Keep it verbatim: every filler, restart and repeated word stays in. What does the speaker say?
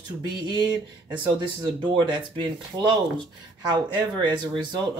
To be in, and so this is a door that's been closed. However, as a result